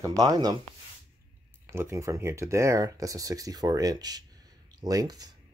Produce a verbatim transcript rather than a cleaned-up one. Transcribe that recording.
Combine them, looking from here to there, that's a sixty-four inch length.